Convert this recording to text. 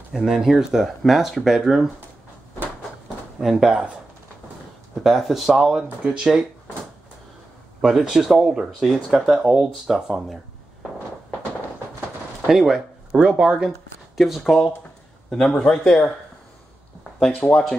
And then here's the master bedroom and bath. The bath is solid, good shape, but it's just older. See, it's got that old stuff on there. Anyway, a real bargain. Give us a call. The number's right there. Thanks for watching.